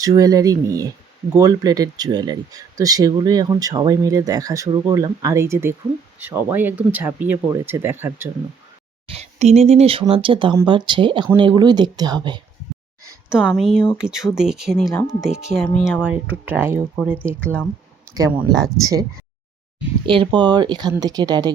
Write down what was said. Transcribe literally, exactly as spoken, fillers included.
Jewellery নিয়ে, gold plated jewellery. তো সেগুলোই এখন সবাই মিলে দেখা শুরু করলাম। আর এই যে দেখুন, সবাই একদম ঝাঁপিয়ে পড়েছে দেখার জন্য। দিনে দিনে সোনার যে দাম বাড়ছে, এখন এগুলোই দেখতে হবে। তো আমিও কিছু দেখে নিলাম, দেখে আমি আবার একটু ট্রাইও করে দেখলাম কেমন লাগছে। এরপর এখান থেকে ডাইরেক্ট।